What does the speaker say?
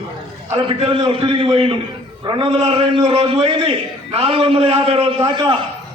అలా బిడ్డల మీద ఒట్టు దిగి పోయిండు. 268 రోజు పోయింది, 450 రోజు దాకా.